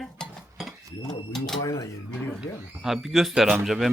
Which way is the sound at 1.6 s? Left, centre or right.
Left.